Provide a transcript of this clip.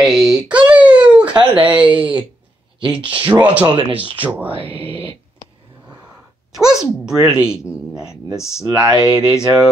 Calloo, Callay! He chortled in his joy. 'Twas brilling, and the slithy.